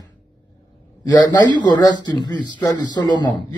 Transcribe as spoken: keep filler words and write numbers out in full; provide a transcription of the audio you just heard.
Yeah, now you go rest in peace, Felix Solomon.